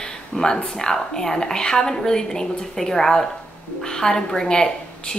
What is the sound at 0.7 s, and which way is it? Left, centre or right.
A woman's voice, centre.